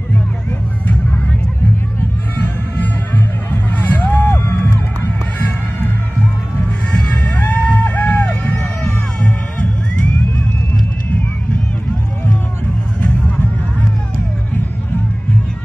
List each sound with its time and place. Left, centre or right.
2.4 s music: left
4.2 s music: left
7.3 s music: left